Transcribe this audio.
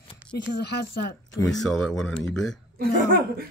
Because it has that. Can we sell that one on eBay? No.